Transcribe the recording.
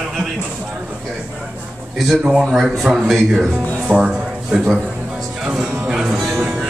Okay. He's in the one right in front of me here, far big left.